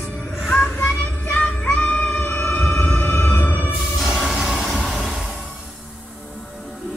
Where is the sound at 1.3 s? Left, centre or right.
Left.